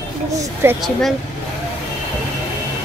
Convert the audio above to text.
Stretchable.